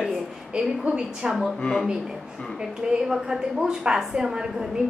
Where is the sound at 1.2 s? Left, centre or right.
Centre.